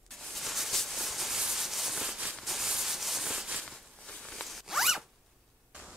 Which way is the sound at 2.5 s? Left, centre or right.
Centre.